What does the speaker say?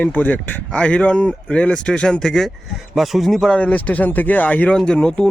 Project Ahiron rail station থেকে বা Sujanipara rail station থেকে আহিরন যে নতুন